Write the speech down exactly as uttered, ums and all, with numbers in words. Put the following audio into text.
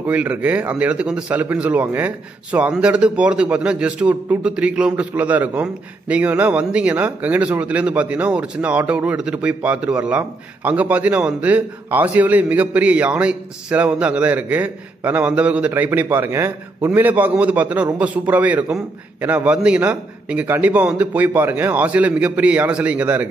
கோயில் இருக்குது. அந்த இடத்துக்கு வந்து சலுப்புன்னு சொல்லுவாங்க. ஸோ அந்த இடத்துக்கு போகிறதுக்கு பார்த்தீங்கன்னா ஜஸ்ட் ஒரு two to three கிலோமீட்டர்ஸ்குள்ளே தான் இருக்கும். நீங்கள் வேணால் வந்தீங்கன்னா கங்கைகொண்ட சோழபுரத்துலேருந்து பார்த்தீங்கன்னா ஒரு சின்ன ஆட்டோ கூட எடுத்துகிட்டு போய் பார்த்துட்டு வரலாம். அங்கே பார்த்தீங்கன்னா வந்து ஆசியாவிலே மிகப்பெரிய யானை சிலை வந்து அங்கே தான் இருக்குது. வேணால் வந்தவருக்கு வந்து ட்ரை பண்ணி பாருங்கள். உண்மையிலே பார்க்கும்போது பார்த்தீங்கன்னா ரொம்ப சூப்பராகவே இருக்கும். ஏன்னா வந்தீங்கன்னா நீங்கள் கண்டிப்பாக வந்து போய் பாருங்கள். ஆசியாவிலே மிகப்பெரிய யானை சிலை இங்கே தான் இருக்குது.